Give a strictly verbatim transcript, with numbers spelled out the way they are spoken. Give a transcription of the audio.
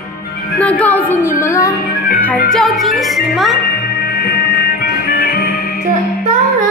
那告诉你们了，还叫惊喜吗？这当然。